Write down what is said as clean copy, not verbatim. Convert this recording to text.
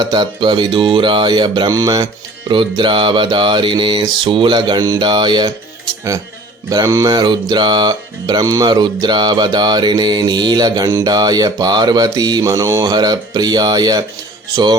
தத்வவிதூராய பிரம்ம ருத்ராவதாரிணே சூலகண்டாய பிரம்மருத்ராவதாரிணே நீலகண்டாய பார்வதி மனோகர பிரியாய.